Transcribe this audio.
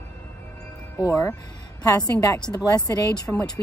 Or, passing back to the blessed age from which we